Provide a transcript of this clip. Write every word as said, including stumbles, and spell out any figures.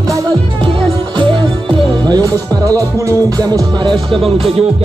Na jó, most már alakulunk, de most már este van, úgyhogy jó.